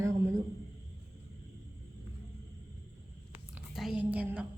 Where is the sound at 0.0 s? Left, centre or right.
Centre.